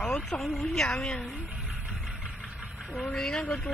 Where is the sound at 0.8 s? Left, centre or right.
Centre.